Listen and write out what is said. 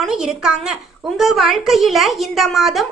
இருக்காங்க. உங்க வாழ்க்கையில இந்த மாதம்